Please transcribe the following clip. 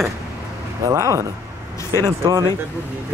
Vai lá, mano. Diferentona, hein?